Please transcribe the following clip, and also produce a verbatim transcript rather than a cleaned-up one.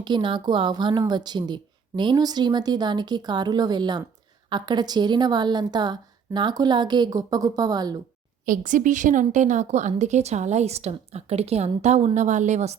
నాకు ఆహ్వానం వచ్చింది. నేను శ్రీమతి దానికి కారులో వెళ్ళాం. అక్కడ చేరిన వాళ్ళంతా నాకులాగే గొప్ప గొప్ప వాళ్ళు. ఎగ్జిబిషన్ అంటే నాకు అందుకే చాలా ఇష్టం. అక్కడికి అంతా ఉన్నవాళ్లే వస్తారు.